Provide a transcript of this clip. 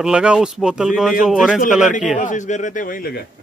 लगा उस बोतल को जो ऑरेंज कलर की है। कोशिश कर रहे थे वही लगा।